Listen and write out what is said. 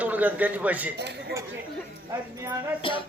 உனக்கு அது தெரிஞ்சு போச்சு. அருமையான.